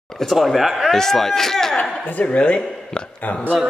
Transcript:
It's all like that. It's like. Is it really? No. Oh.